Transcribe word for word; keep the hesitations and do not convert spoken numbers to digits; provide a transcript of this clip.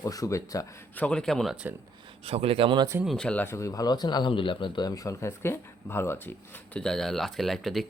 ও শুভেচ্ছা। সকলে কেমন আছেন? সকলে কেমন আছেন? ইনশাল্লাহ আশা করি ভালো আছেন। আলহামদুলিল্লাহ, আপনার দোয়ায় আমি সোহান খান আজকে ভালো আছি। তো যা যা আজকে লাইভটা দেখ।